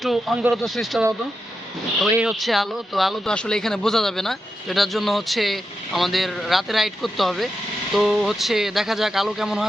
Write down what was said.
একটু অন করো তো, সুইচটা দাও তো। তো এই হচ্ছে আলো। তো আলো তো আসলে এখানে বোঝা যাবে না, তো এটার জন্য হচ্ছে আমাদের রাতে রাইড করতে হবে। তো হচ্ছে দেখা যাক আলো কেমন হয়।